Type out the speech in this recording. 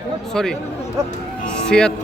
Sorry, 76।